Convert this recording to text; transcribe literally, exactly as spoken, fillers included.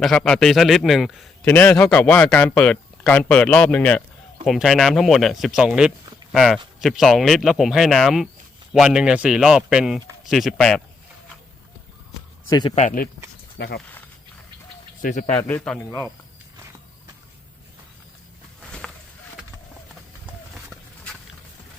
นะครับอาตีสักลิตรหนึ่งทีนี้เท่ากับว่าการเปิดการเปิดรอบหนึ่งเนี่ยผมใช้น้ำทั้งหมดเนี่ยสิบสองลิตรอ่าสิบสองลิตร แล้วผมให้น้ำ วันหนึ่งเนี่ยสี่รอบเป็นสี่สิบแปด สี่สิบแปดลิตรนะครับ สี่สิบแปดลิตรต่อหนึ่งรอบ